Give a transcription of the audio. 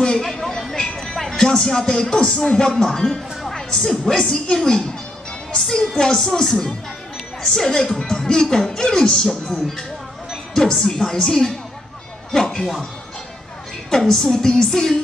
京城地国事繁忙，是会是因为新官琐碎，这个大理国一日上富，若是来日，我看公司之心。